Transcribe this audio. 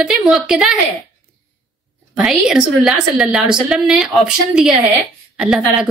मुअक्कदा है। भाई रसूलुल्लाह सल्लल्लाहु अलैहि वसल्लम ने ऑप्शन दिया है, अल्लाह ताला के।